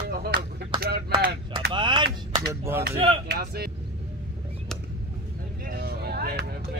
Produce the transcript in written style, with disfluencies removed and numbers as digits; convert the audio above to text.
Good shot, man. Shabash. Good ball. Classic.